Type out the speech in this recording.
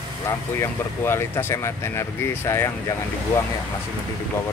Lampu yang berkualitas hemat energi, sayang jangan dibuang ya, masih mending dibawa.